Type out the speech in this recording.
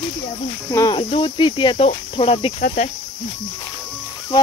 हाँ, दूध पीती है तो थोड़ा दिक्कत है।